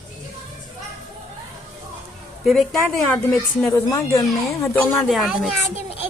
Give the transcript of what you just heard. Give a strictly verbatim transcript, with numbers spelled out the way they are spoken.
Bebekler de yardım etsinler o zaman gömmeye. Hadi onlar da yardım etsin. Yardım.